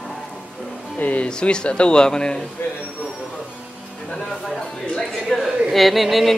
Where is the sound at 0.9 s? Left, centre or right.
Left.